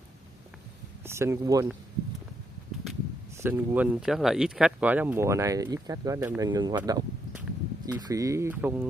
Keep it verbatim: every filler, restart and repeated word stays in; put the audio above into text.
Sun World. Sun World chắc là ít khách quá, trong mùa này ít khách quá nên mình ngừng hoạt động, chi phí không.